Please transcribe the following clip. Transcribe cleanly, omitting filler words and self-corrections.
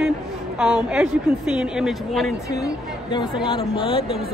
As you can see in image 1 and 2, there was a lot of mud. There was